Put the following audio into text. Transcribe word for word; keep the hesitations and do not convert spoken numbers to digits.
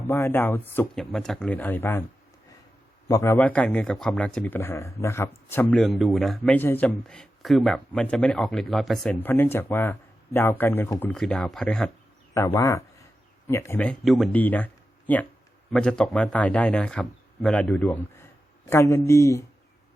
ว่าดาวศุกร์เนี่ยมาจากเรือนอะไรบ้าง บอกแล้วว่าการเงินกับความรักจะมีปัญหานะครับชำเลืองดูนะ ไม่ใช่จำคือแบบมันจะไม่ได้ออกฤทธิ์ร้อยเปอร์เซ็นต์เพราะเนื่องจากว่าดาวการเงินของคุณคือดาวพฤหัส แต่ว่า เนี่ยเห็นไหมดูเหมือนดีนะ เนี่ยมันจะตกมาตายได้นะครับ เวลาดูดวง การเงินดี